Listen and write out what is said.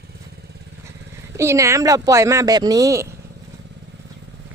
นี่น้ำเราปล่อยมาแบบนี้